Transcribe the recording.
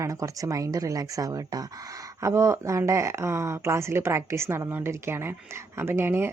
കുറച്ച് mind relax ആവുക കേട്ടോ. അപ്പോൾ നമ്മുടെ ക്ലാസ്സിൽ പ്രാക്ടീസ് നടന്നുകൊണ്ടിരിക്കുകയാണ്. അപ്പം ഞാൻ